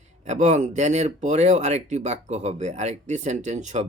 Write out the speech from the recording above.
এবং দেনের পরেও আরেকটি বাক্য হবে, আরেকটি সেন্টেন্স হবে।